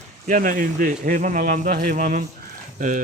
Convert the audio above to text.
Yəni indi heyvan alanda heyvanın.